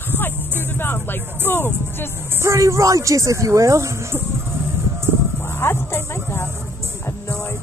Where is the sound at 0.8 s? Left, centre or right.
Left.